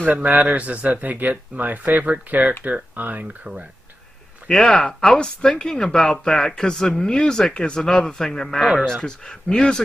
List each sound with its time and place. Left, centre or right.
0.1 s speech: right
4.5 s speech: centre